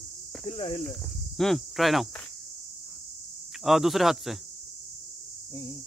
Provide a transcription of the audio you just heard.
हिल रहा है, हिल रहा है। Try now. दूसरे हाथ से।